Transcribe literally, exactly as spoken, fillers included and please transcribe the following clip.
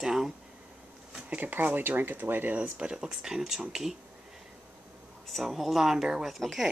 Down. I could probably drink it the way it is, but it looks kind of chunky. So hold on, bear with me. Okay.